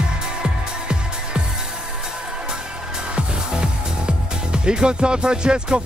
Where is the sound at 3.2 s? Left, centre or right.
Right.